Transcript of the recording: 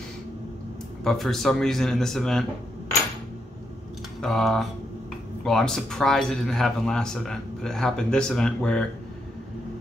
But for some reason in this event, well, I'm surprised it didn't happen last event, but it happened this event where